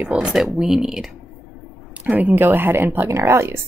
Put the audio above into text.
That we need. And we can go ahead and plug in our values.